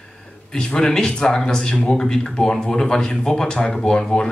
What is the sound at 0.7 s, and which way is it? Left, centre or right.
Speech, centre.